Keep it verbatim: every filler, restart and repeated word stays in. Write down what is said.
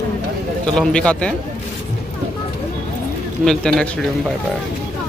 चलो हम भी खाते हैं, मिलते हैं नेक्स्ट वीडियो में, बाय बाय।